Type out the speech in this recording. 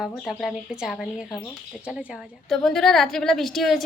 তারপরে আমি একটু চা বানিয়ে খাবো। তো চলো যাওয়া যাক। তো বন্ধুরা, রাত্রিবেলা বৃষ্টি হয়েছে।